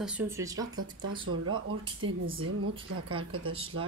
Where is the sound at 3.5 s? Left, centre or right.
Centre.